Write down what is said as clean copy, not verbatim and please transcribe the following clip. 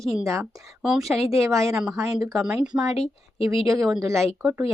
ಓಂ ಶನಿದೇವಾಯ ನಮಃ ಎಂದು ಕಮೆಂಟ್ ಮಾಡಿ. ಈ ವಿಡಿಯೋಗೆ ಒಂದು ಲೈಕ್ ಕೊಟ್ಟು.